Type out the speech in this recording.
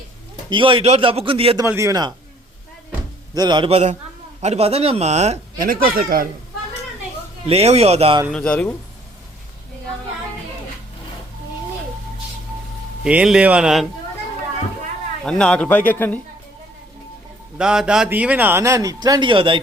ఇగో ఈ డోర్ దబ్బుకుంది తీయద్దు మళ్ళీ దీవెన. జరుగు, అటు పద, అటు పదని అమ్మా, వెనక్కి వస్తాయి కారు. లేవు యోధా, నువ్వు జరుగు. ఏం లేవా నాన్న? అన్న ఆకలి పైకి ఎక్కండి. దా దా దీవెన అన్న, ఇట్లాంటి యోధా.